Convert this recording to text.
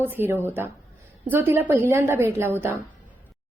तोच हिरो होता जो तिला पहिल्यांदा भेटला होता.